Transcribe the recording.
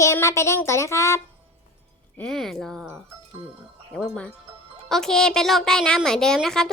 มาไปเล่นก่อนนะครับ รอเดี๋ยวมา โอเค เป็นโลกใต้น้ำเหมือนเดิมนะครับ